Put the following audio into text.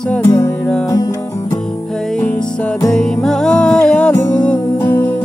सजाइराख्नु है सधैँ मायालु।